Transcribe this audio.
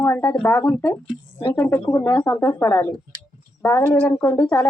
అంటే అది బాగుంటే మీకంటే ఎక్కువ మేము సంతోషపడాలి, బాగలేదనుకోండి చాలా.